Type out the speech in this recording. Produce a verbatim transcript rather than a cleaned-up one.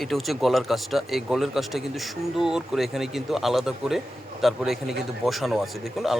এটা হচ্ছে গলার কাজটা। এই গলার কাজটা কিন্তু সুন্দর করে এখানে কিন্তু আলাদা করে তারপরে এখানে কিন্তু বসানো আছে, দেখুন।